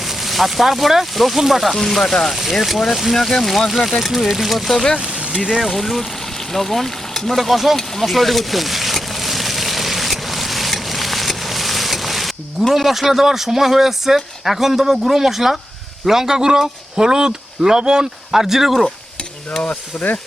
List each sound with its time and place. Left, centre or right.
0.3 s speech: centre
1.7 s speech: centre
7.8 s a sound: centre
12.7 s speech: centre
18.3 s speech: centre